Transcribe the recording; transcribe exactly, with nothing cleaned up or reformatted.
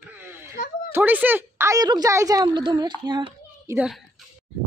थोड़ी सी आइए, रुक जाए जाए हम लोग दो मिनट यहाँ इधर।